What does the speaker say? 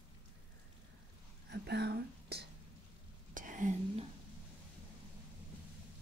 About 10.